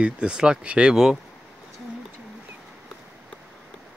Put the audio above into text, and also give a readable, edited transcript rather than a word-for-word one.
Islak şey bu. Çamur çamur.